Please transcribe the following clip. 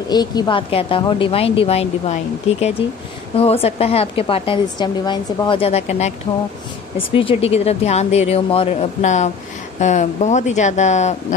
एक ही बात कहता हो, divine divine divine, ठीक है जी। तो हो सकता है आपके पार्टनर इस टाइम डिवाइन से बहुत ज़्यादा कनेक्ट हो, स्पिरिचुअलिटी की तरफ ध्यान दे रहे हो और अपना बहुत ही ज़्यादा।